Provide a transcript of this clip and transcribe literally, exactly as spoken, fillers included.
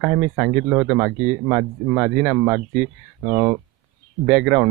काय मी सांगितलं होतं मागी माझ माझी ना मागची बॅकग्राऊंड.